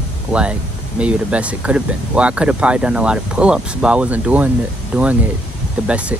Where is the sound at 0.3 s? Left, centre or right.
Centre.